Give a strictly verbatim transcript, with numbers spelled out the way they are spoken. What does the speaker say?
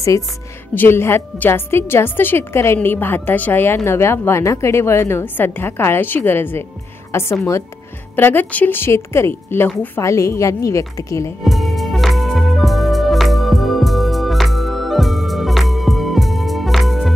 तसेच जिल्ह्यात जास्तीत जास्त शेतकऱ्यांनी भाताच्या या नव्या वाणाकडे वळणं सध्या काळाची गरज आहे, असं मत प्रगतशील शेतकरी लहू फाले यांनी व्यक्त केलंय.